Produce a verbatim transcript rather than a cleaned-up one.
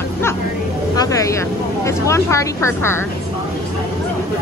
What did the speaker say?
No. Okay, yeah. It's one party per car.